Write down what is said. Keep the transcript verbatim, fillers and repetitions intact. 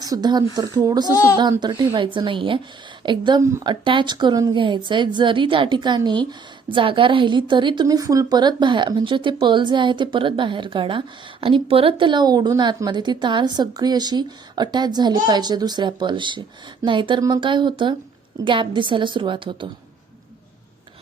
सुद्धा अंतर, थोडंसं सुद्धा अंतर ठेवायचं नाहीये, एकदम अटॅच करून घ्यायचंय. जरी त्या ठिकाणी जागा राहिली तरी तुम्ही फुल परत बाहेर, म्हणजे ते पर्ल जे आहे ते परत बाहेर काढा आणि परत त्याला ओढून आतमध्ये ती तार सगळी अशी अटॅच झाली पाहिजे दुसऱ्या पर्लशी, नाहीतर मग काय होतं, गॅप दिसायला सुरुवात होतो.